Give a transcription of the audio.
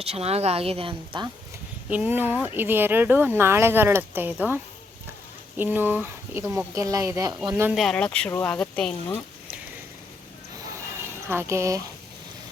ಚೆನ್ನಾಗಾಗಿದೆ ಅಂತ. ಇನ್ನು ಇದು ಎರಡು ನಾಳೆಗೆ ಅರಳುತ್ತೆ ಇದು. ಇನ್ನು ಇದು ಮೊಗ್ಗೆಲ್ಲ ಇದೆ, ಒಂದೊಂದೇ ಅರಳಕ್ಕೆ ಶುರು ಆಗುತ್ತೆ ಇನ್ನು. ಹಾಗೆ.